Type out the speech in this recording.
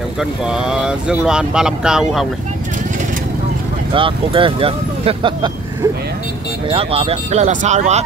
Cân của Dương Loan 35k U Hồng này. Đó, ok nhá. Bé quá bé. Cái này là sai quá.